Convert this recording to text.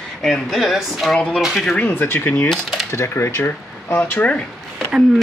And this are all the little figurines that you can use to decorate your terrarium.